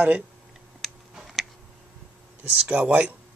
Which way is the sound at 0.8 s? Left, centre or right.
Centre.